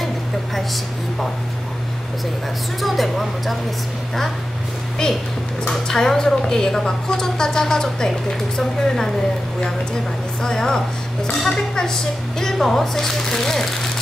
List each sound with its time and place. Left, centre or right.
2.8 s a woman's voice: centre
5.7 s a woman's voice: centre
10.4 s a woman's voice: centre